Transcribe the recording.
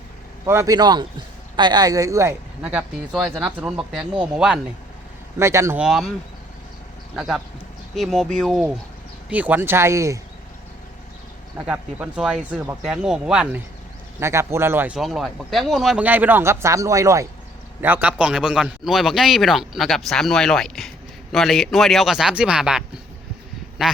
พ่อแม่พี่น้อง ไอ้ไอ้เอื้อยเอื้อยนะครับที่ซอยสนับสนุนบักแตงโมเมื่อวานนี่ แม่จันหอม นะครับพี่โมบิล พี่ขวัญชัย นะครับที่ปันซอยซื้อบักแตงโมเมื่อวานนี่ นะครับผู้ละ100 200บักแตงโมหน่วยบักไงพี่น้องครับสามหน่วย100เดี๋ยวกลับกล่องให้เบิ่งก่อนหน่วยบักไงพี่น้องนะครับสามหน่วย100หน่วยเดียวก็35 บาท